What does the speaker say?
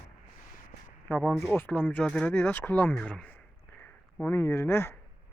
Yabancı otla mücadelede ilaç kullanmıyorum. Onun yerine